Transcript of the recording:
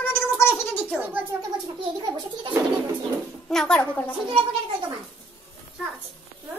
ওদিকে মুখ করে সিটে দিচ্ছ। বলছি ওকে বলছি না, তুই এদিকে বসেছিলি তো সেজন্যই বলছি। না করো, কি করবে? সিটে রেকর্ডের কই তোমার? সব আছে।